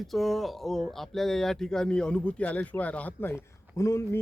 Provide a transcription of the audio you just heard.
आपल्याला या ठिकाणी अनुभूती आल्याशिवाय राहत नाही. म्हणून मी.